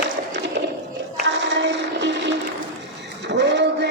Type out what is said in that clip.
काली भोग।